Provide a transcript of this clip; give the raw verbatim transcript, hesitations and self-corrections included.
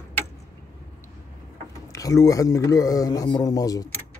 خلو واحد مقلوع نعمرو المازوت.